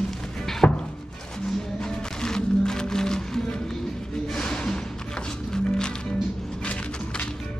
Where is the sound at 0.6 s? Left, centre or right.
Left.